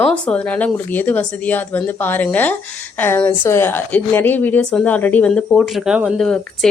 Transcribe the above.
So அதனால் உங்களுக்கு எது வசதியோ அது வந்து பாருங்கள். ஸோ இது நிறைய வீடியோஸ் வந்து ஆல்ரெடி வந்து போட்டிருக்கேன். வந்து.